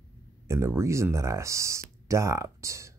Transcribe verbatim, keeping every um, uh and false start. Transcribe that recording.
And the reason that I stopped